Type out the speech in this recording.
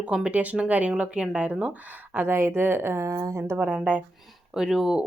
കോമ്പറ്റീഷനും കാര്യങ്ങളൊക്കെ ഉണ്ടായിരുന്നു. അതായത് എന്താ പറയണ്ടേ, ഒരു.